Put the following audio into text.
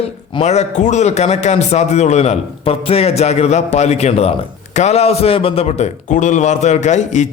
മഴ കൂടുതൽ കനക്കാൻ സാധ്യതയുള്ളതിനാൽ പ്രത്യേക ജാഗ്രത പാലിക്കേണ്ടതാണ്. കാലാവസ്ഥയുമായി ബന്ധപ്പെട്ട് കൂടുതൽ വാർത്തകൾക്കായി ഈ